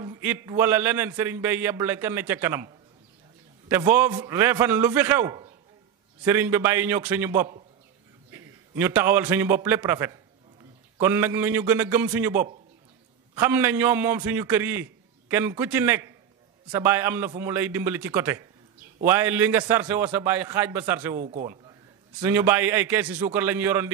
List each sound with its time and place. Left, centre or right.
0.0 s a man's voice: centre
3.9 s a man's voice: centre
21.2 s a man's voice: right
22.2 s a man's voice: centre